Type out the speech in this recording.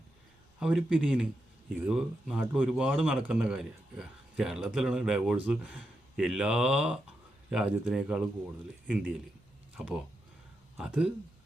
അവർ പിരിയുന്നു. ഇത് നാട്ടിൽ ഒരുപാട് നടക്കുന്ന കാര്യമാണ്. കേരളത്തിലാണ് ഡൈവോഴ്സ് എല്ലാ രാജ്യത്തിനേക്കാളും കൂടുതൽ ഇന്ത്യയിൽ. അപ്പോൾ അത്.